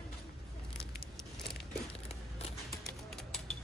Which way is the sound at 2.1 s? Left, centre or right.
Left.